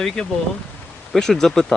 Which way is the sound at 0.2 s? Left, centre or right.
Centre.